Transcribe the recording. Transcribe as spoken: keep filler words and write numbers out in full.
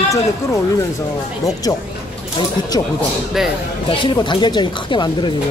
쪽에 끌어올리면서 목 쪽, 아니 구 쪽, 그죠? 네. 자, 실리콘 단결정이 크게 만들어지면.